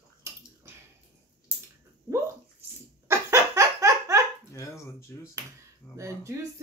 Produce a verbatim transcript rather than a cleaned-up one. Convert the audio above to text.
Woo! Yeah, that's juicy. Oh, wow. Juicy.